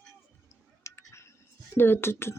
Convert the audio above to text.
Давайте тут.